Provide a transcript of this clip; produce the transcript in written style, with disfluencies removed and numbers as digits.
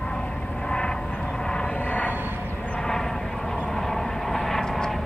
(no speech)